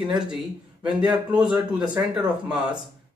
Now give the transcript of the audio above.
Energy when they are closer to the center of mass.